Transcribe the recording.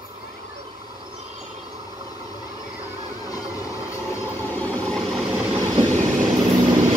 (no speech)